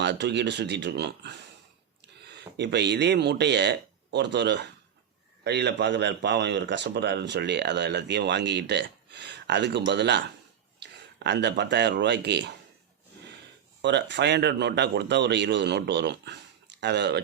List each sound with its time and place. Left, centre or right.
0.0 s speech: right
2.6 s speech: right
13.8 s speech: right